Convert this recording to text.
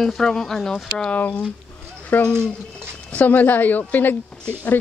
From sa malayo, pinag.